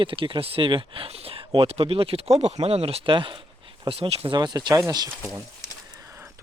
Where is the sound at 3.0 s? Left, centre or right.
Right.